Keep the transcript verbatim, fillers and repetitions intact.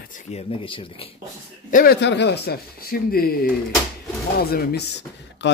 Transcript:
Evet, yerine geçirdik. Evet arkadaşlar, şimdi malzememiz.